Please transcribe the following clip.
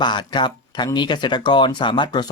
บาทครับ ทั้งนี้เกษตรกรสามารถตรวจส